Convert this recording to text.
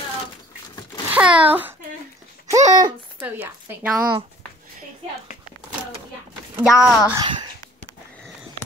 How? So yeah, thanks. No. Thanks, yeah. So yeah. Yeah.